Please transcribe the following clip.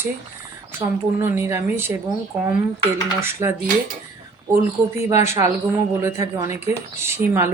সম্পূর্ণ নিরামিষ এবং কম তেল মশলা দিয়ে ওলকপি বা শালগমও বলে থাকে অনেকে, শিম আলু।